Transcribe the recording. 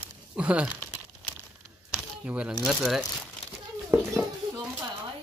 Như vậy là ngớt rồi đấy.